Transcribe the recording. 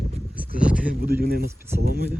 Сказати, будуть вони у нас під соломою.